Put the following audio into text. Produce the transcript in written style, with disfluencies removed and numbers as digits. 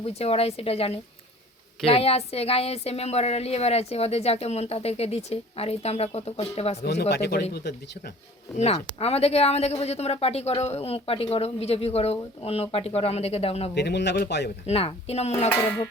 বুঝছে, ওরাই সেটা জানে। গায়ে আসছে, গায়ে এসে মেম্বাররা নিয়ে বেড়াচ্ছে, ওদের যাকে মন তাদেরকে দিচ্ছে। আর এই তো আমরা কত কষ্টে বাস করছি, কত গরিব। দিচ্ছে না। না, আমাদেরকে বলছে তোমরা পার্টি করো, অমুক পার্টি করো, বিজেপি করো, অন্য পার্টি করো, আমাদেরকে দাও না ভোট। তৃণমূল না করলে পাওয়া যাবে না। না, তৃণমূল না করে ভোট।